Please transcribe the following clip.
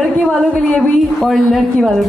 लड़के वालों के लिए भी और लड़की वालों।